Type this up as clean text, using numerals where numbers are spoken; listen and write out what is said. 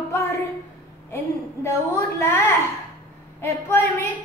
பாரு, இந்த ஊர்ல எப்பயுமே.